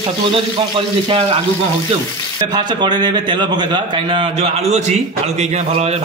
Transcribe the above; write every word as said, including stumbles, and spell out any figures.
ଛତୁ ଭଜା କ'ଣ କରିବି ଦେଖିବା ଆଗକୁ କ'ଣ ହେଉଛି। ଆଉ ଫାଷ୍ଟ କଡ଼େଇରେ ଏବେ ତେଲ ପକେଇଦେବା, କାହିଁକିନା ଯେଉଁ ଆଳୁ ଅଛି, ଆଳୁ କେଇକିନା ଭଲ ଭାବରେ।